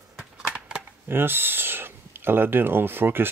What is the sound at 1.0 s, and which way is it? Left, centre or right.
Speech, right.